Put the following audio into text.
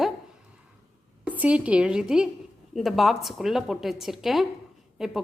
Seat எழுதி இந்த பாக்ஸுக்குள்ளே போட்டு வச்சுருக்கேன். இப்போ.